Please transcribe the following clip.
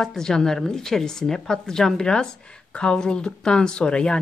Patlıcanlarımın içerisine patlıcan biraz kavrulduktan sonra, yani